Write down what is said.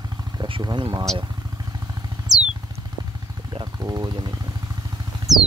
Tá chovendo mais, ó. De acordo, amiguinho.